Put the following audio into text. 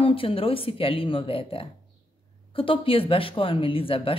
Mund të qëndrojë si fjali më vete. Këto pjesë bashkohen me lidhëza.